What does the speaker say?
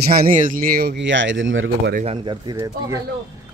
परेशानी इसलिए क्योंकि ये आए दिन मेरे को परेशान करती रहती है।